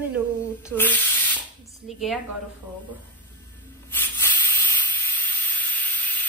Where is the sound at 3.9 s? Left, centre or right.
Centre.